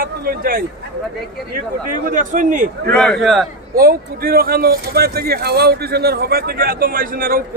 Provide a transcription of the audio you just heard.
তুলইন চাইন। ই খুঁটিগু দেখছইন নি? ও খুঁটির ওখানো হবায় থাকি হাওয়া উঠিছইন আর হবায় থাকি আদম আইছইন আর ও।